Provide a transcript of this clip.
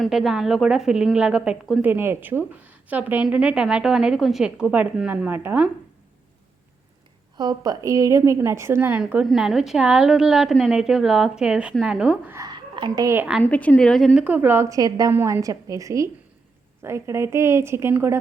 ఉంటే దానిలో కూడా ఫిల్లింగ్ లాగా పెట్టుకుని తినేయచ్చు. సో అప్పుడు ఏంటంటే టమాటో అనేది కొంచెం ఎక్కువ పడుతుంది అనమాట. హోప్ ఈ వీడియో మీకు నచ్చుతుందని అనుకుంటున్నాను. చాలా రోజుల తర్వాత నేనైతే వ్లాగ్ చేస్తున్నాను. అంటే అనిపించింది ఈరోజు ఎందుకు వ్లాగ్ చేద్దాము అని చెప్పేసి. సో ఇక్కడైతే చికెన్ కూడా.